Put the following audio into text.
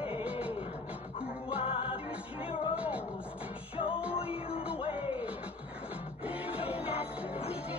Who are these heroes to show you the way? PJ Masks, PJ.